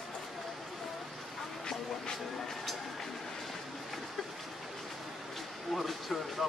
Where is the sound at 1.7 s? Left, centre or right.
Centre.